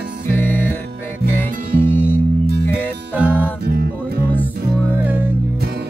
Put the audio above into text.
Ese pequeñín que tanto yo sueño.